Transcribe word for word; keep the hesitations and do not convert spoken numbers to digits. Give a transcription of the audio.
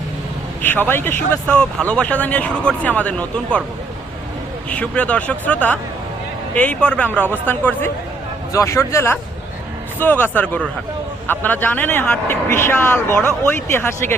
সবাইকে শুভেচ্ছা ও ভালোবাসা জানিয়ে শুরু করছি আমাদের নতুন পর্ব। সুপ্রিয় দর্শক শ্রোতা, এই পর্বে আমরা অবস্থান করছি যশোর জেলার চৌগাছার গরুর হাট। আপনারা জানেন, এই হাটটি বিশাল বড় ঐতিহাসিক।